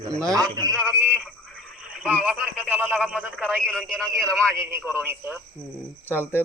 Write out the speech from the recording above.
नाही. असं लगा मी भावासारखं त्याला लगा मदत करायला गेलो आणि त्यानं गेलं माझ्याशी करून इथं. चालतंय.